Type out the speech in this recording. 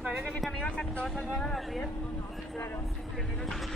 Parece que mis amigos todos saldrán a las 10. Claro.